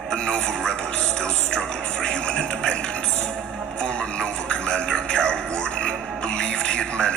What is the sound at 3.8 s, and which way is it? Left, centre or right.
Music, left.